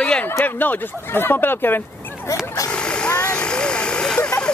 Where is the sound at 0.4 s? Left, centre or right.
Left.